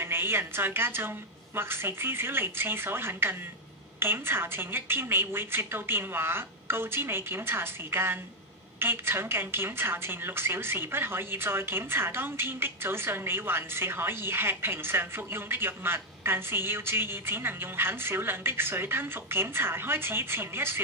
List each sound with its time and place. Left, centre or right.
0.0 s a woman's voice: right